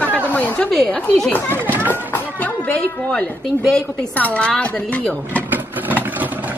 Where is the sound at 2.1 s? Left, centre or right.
Centre.